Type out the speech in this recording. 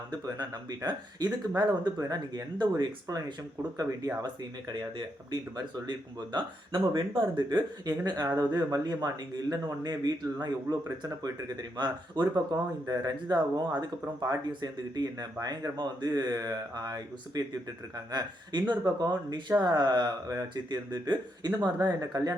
வந்து இப்போ என்ன நம்பிட்டேன். இதுக்கு மேலே வந்து இப்போ என்ன நீங்கள் எந்த ஒரு எக்ஸ்பிளனேஷன் கொடுக்க வேண்டிய அவசியமே கிடையாது அப்படின்ற மாதிரி சொல்லியிருக்கும்போது தான் நம்ம வெண்பா இருந்துட்டு எங்க அதாவது மல்லியம்மா நீங்கள் இல்லைன்னு உடனே வீட்டிலலாம் எவ்வளோ பிரச்சனை போயிட்டு இருக்கு தெரியுமா? ஒரு பக்கம் இந்த ரஞ்சிதாவும் அதுக்கப்புறம் பாட்டியும் சேர்ந்துக்கிட்டு என்னை பயங்கரமாக வந்து உசுப்பேத்தி விட்டுட்டு இருக்காங்க. இன்னொரு பக்கம் நிஷா சித்தி இருந்துட்டு இந்த மாதிரி தான் என்னை கல்யாணம்.